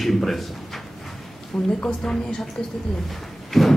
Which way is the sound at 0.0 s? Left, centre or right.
Centre.